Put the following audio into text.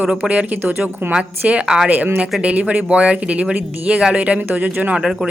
ওর ওপরে আর কি তোজো ঘুমাচ্ছে। আর একটা ডেলিভারি বয় আর কি ডেলিভারি দিয়ে গেল। এটা আমি তোজোর জন্য অর্ডার করে।